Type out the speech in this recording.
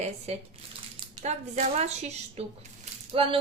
10. Так, взяла 6 штук.